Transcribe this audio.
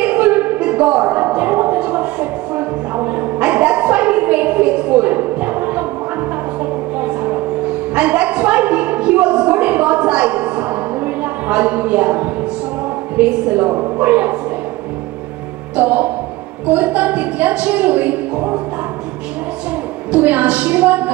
Faithful with God. देव त्याच्यावर faithful Rawla. And that's why he made faithful. देवान तो मानता तसो तो झालो. And that's why he was good in God's eyes. Hallelujah. Hallelujah. Praise the Lord. Praise the Lord. पळया फुडें. तो करता तितल्याचेरूय करता तितल्याचेर तुवें आशिर्वाद.